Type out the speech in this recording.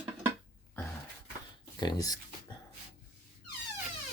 Going.